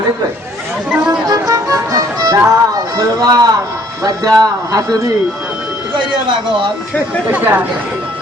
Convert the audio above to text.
যাও বলবা বাদ যাও হাসুরি। কই রে পাগল।